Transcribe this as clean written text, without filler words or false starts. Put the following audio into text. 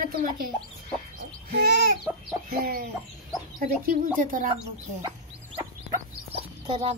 তোমাকে। হ্যাঁ, কি বলছে তোর আব্বুকে? তোর।